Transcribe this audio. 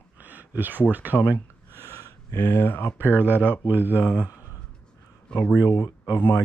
is forthcoming, and I'll pair that up with a reel of my